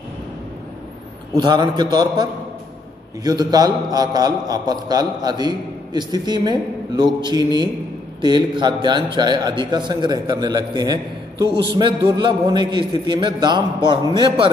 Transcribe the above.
उदाहरण के तौर पर युद्धकाल, अकाल, आपातकाल आदि स्थिति में लोग चीनी, तेल, खाद्यान्न, चाय आदि का संग्रह करने लगते हैं, तो उसमें दुर्लभ होने की स्थिति में दाम बढ़ने पर।